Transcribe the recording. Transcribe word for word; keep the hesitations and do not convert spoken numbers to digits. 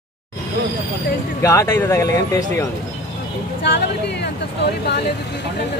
ఘాట్ అయితే తగలే కానీ టేస్టీగా ఉంది. చాలా వరకు అంత స్టోరీ బాగాలేదు, త్రివిక్రమ్ గారు.